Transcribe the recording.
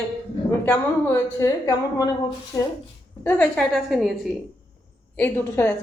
কেমন হয়েছে, কেমন মনে হচ্ছে। দেখো এই শাড়িটা আজকে নিয়েছি, এই দুটো শাড়ি।